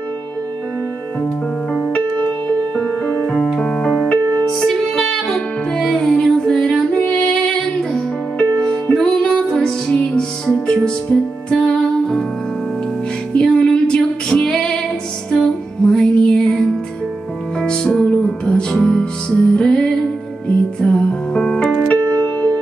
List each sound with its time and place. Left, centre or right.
2.0 s music: left
8.9 s music: centre
13.4 s female singing: centre
15.3 s music: centre